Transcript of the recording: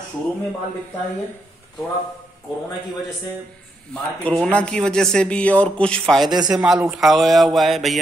Showroom में माल बिकता है ये, थोड़ा कोरोना की वजह से मार्केट कोरोना की वजह से भी और कुछ फायदे से माल उठा हुआ है भैया।